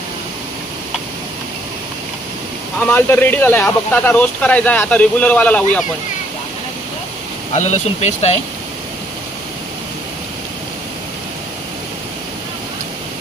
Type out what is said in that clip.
हा माल तर रेडी झालाय. हा फक्त आता रोस्ट करायचा आहे. आता रेग्युलर वाला लावूया आपण. आलं लसूण पेस्ट आहे.